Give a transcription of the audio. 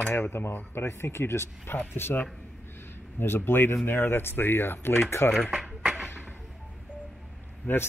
Have at the moment, but I think you just pop this up. There's a blade in there. That's the blade cutter. And that's